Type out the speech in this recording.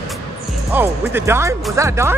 Oh, with the dime? Was that a dime?